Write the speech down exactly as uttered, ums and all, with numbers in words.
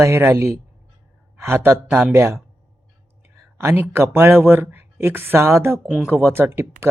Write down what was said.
बाहेर आली, हातात तांब्या आणि कपाळावर एक साधा कुंकवाचा टिपका.